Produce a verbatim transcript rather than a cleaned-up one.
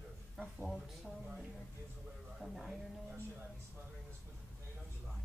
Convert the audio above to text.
Offload some and then the iron in.